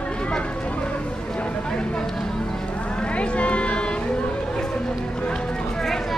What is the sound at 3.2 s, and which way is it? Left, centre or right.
Speech, left.